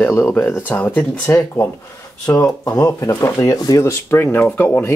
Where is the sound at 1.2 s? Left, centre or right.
Left.